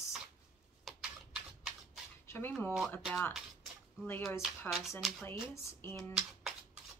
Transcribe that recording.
Show me more about Leo's person, please, in